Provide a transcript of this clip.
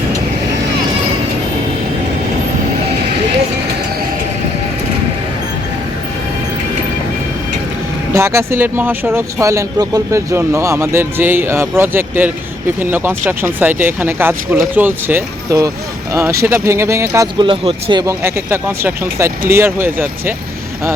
ঢাকা সিলেট মহাসড়ক 6 লেন প্রকল্পের জন্য আমাদের যেই প্রজেক্টের বিভিন্ন কনস্ট্রাকশন সাইটে এখানে কাজগুলো চলছে, তো সেটা ভেঙে ভেঙে কাজগুলো হচ্ছে এবং এক একটা construction site clear হয়ে যাচ্ছে।